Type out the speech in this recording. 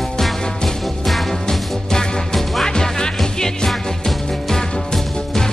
Watch it now, he get you.